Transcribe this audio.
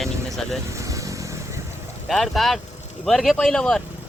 निघणं चालू आहे. काढ काढ, वर घे पहिलं वर.